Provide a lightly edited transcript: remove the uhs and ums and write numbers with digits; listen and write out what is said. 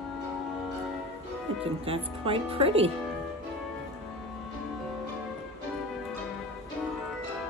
I think that's quite pretty.